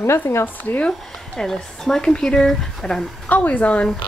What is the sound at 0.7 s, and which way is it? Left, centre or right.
Speech, left.